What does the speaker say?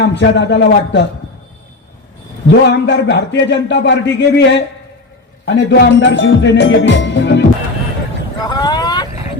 आमच्या दादाला वाटतं, दो आमदार भारतीय जनता पार्टी के भी है आणि दो आमदार शिवसेने के भी है.